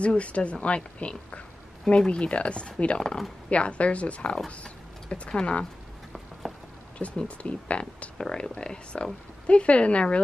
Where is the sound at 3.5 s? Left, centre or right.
Left.